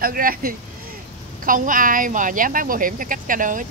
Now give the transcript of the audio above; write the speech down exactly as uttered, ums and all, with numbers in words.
Thật ra không có ai mà dám bán bảo hiểm cho cascadeur hết.